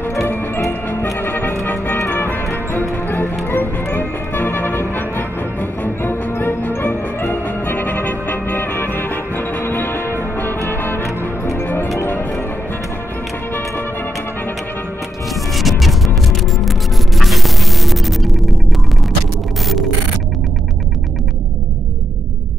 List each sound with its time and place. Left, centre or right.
1.2 s music: left
11.0 s music: left
11.6 s music: left
15.5 s music: centre